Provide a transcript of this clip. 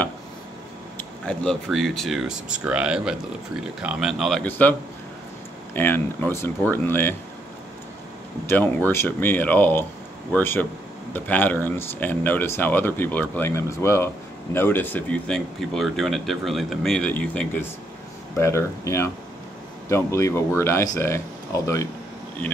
I'd love for you to subscribe. I'd love for you to comment and all that good stuff. And most importantly, don't worship me at all. Worship the patterns and notice how other people are playing them as well. Notice if you think people are doing it differently than me that you think is better, you know. Don't believe a word I say, although, you know.